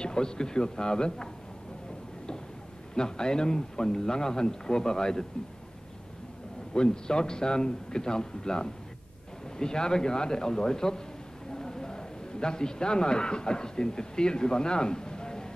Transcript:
Ausgeführt habe, nach einem von langer Hand vorbereiteten und sorgsam getarnten Plan. Ich habe gerade erläutert, dass ich damals, als ich den Befehl übernahm,